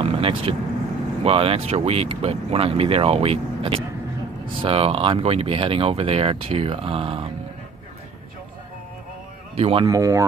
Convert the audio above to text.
An extra week, but we're not going to be there all week. So I'm going to be heading over there to do one more.